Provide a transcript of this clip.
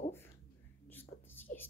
Just got this yes.